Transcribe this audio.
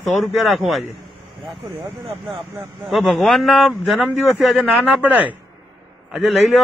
100 રૂપિયા રાખો આજે. રાખો, રહેવા દો ને આપના આપના આપના. તો ભગવાનના જન્મદિવસે આજે ના ના પડાય, આજે લઈ લેવા.